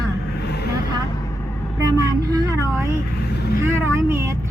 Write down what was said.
นะคะ ประมาณ 500 เมตร